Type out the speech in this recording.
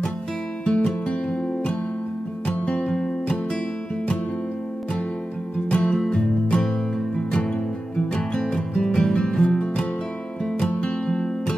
(no speech)